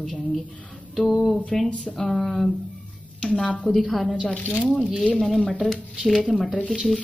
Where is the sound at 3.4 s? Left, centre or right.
Left.